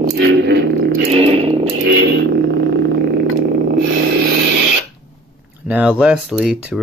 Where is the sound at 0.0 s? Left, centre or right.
Right.